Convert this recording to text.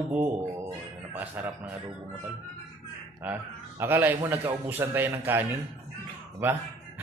Oh, napakasarap ng adobo mo, tol. Ha? Akala mo nagkaubusan tayo ng kanin. Diba?